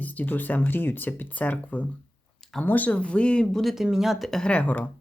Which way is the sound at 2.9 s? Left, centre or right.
Left.